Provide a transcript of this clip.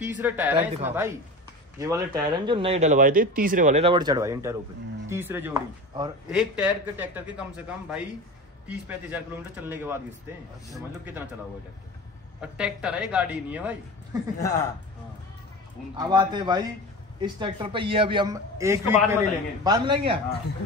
तीसरे टायर है इसमें भाई, ये वाले टायर हैं जो नए डलवाए थे, तीसरे वाले रबड़ चढ़वाए इन टायरों पे, तीसरे जोड़ी। और एक टायर के ट्रैक्टर के कम से कम भाई 30-35 हजार किलोमीटर चलने के बाद घिसते हैं। समझ लो कितना चला हुआ है ट्रैक्टर। और ट्रैक्टर है, गाड़ी नहीं है भाई। अब आते हैं भाई इस ट्रैक्टर पे, ये अभी हम एक वीक पहले लेंगे, बाद में लेंगे। हाँ।